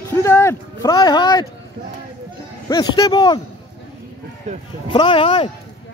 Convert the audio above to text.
Frieden! Freiheit! Bestimmung! Freiheit!